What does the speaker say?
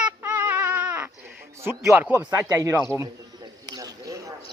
สุดยอดความสะใจพี่น้องผม